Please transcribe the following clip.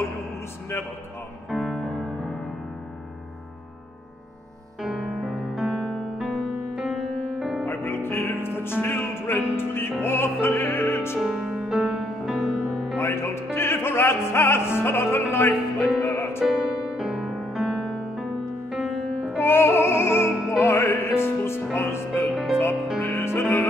Never come. I will give the children to the orphanage. I don't give a rat's ass about a life like that. Oh, wives whose husbands are prisoners.